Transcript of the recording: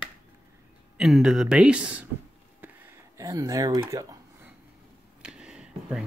Into the base. And there we go. Bring